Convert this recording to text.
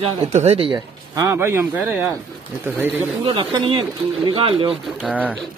ये तो सही रही है। हाँ भाई हम कह रहे हैं यार, ये तो सही रही है। पूरा ढक्कन ही निकाल लो। हाँ।